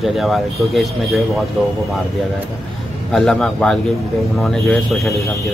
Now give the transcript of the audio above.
जलियांवाला, क्योंकि इसमें जो है बहुत लोगों को मार दिया गया था। अल्लामा इकबाल की उन्होंने जो है सोशलिज्म की।